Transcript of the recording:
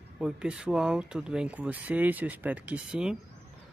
Oi pessoal, tudo bem com vocês? Eu espero que sim.